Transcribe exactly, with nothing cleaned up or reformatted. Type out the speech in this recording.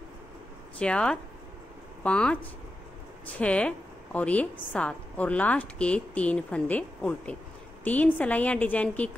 चार, पाँच, छः और ये सात, और लास्ट के तीन फंदे उल्टे। तीन सिलाइयाँ डिजाइन की।